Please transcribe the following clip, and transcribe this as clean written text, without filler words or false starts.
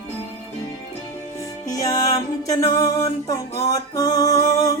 ยามจะนอนต้องออดอ้อ